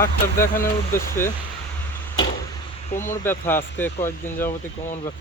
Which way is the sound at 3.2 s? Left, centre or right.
Centre.